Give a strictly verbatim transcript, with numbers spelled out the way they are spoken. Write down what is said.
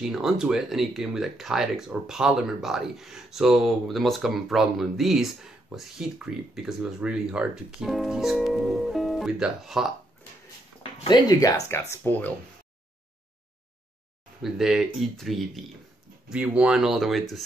Onto it, and it came with a Kydex or polymer body. So the most common problem with these was heat creep, because it was really hard to keep these cool with the hot. Then you guys got spoiled with the E three D V one all the way to